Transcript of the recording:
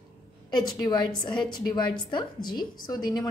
H divides the G. So దీన్ని.